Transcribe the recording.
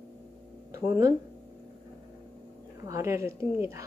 도는 아래를 띱니다.